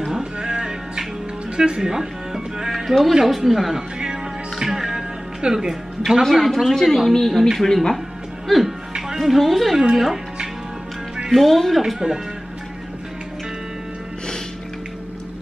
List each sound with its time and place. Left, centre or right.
0.1 s music: right
1.6 s speech: centre
4.0 s music: centre
5.4 s a woman's voice: centre
6.3 s speech: centre
8.5 s music: centre
9.2 s speech: centre
11.3 s speech: centre